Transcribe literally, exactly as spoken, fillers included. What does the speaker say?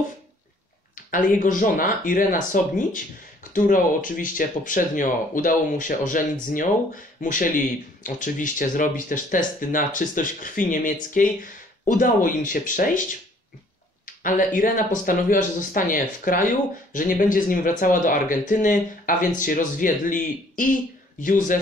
Ale jego żona, Irena Sobnić, którą oczywiście poprzednio udało mu się ożenić z nią, musieli oczywiście zrobić też testy na czystość krwi niemieckiej, udało im się przejść, ale Irena postanowiła, że zostanie w kraju, że nie będzie z nim wracała do Argentyny, a więc się rozwiedli i Józef